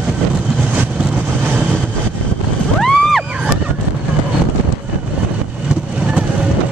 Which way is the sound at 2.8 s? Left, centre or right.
Centre.